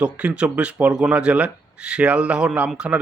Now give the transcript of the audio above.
দক্ষিণ 24 পরগনা জেলায় শিয়ালদাহ নামখানা।